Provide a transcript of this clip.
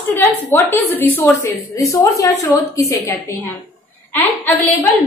Students, what is resources? Resource या स्रोत किसे कहते हैं? An available